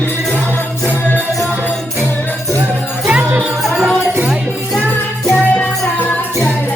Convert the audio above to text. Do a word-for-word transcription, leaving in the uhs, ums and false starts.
બોલો શ્રી રામ જય રામ જય.